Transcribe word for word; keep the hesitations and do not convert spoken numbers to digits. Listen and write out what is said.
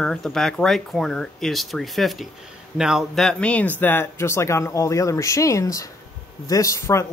The back right corner is three fifty. Now that means that just like on all the other machines, this front